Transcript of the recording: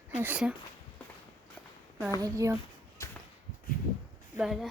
İşte. Böyle gidiyorum. Böyle.